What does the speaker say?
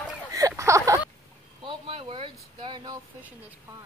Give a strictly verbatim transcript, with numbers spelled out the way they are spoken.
Quote my words, there are no fish in this pond.